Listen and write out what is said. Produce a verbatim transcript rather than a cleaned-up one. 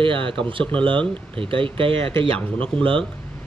Công suất nó lớn thì cái cái cái dòng của nó cũng lớn.